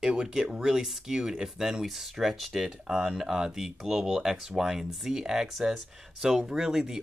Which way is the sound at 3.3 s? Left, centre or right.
Centre.